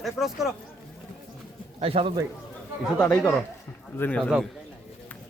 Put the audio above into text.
Cross করো। এই সাদত ভাই, সুতাটাই করো। যাও।